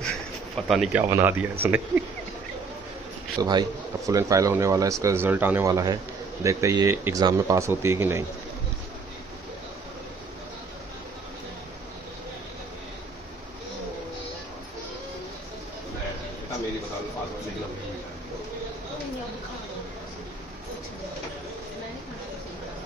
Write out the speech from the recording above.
पता नहीं क्या बना दिया इसने। तो भाई अब full and final होने वाला है, इसका रिजल्ट आने वाला है, देखते हैं ये एग्ज़ाम में पास होती है कि नहीं। बेटा मेरी बता दो, पास।